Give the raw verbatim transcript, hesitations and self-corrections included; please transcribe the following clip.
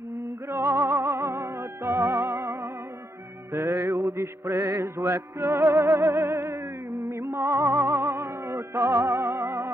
Ingrata, teu desprezo é quem me mata.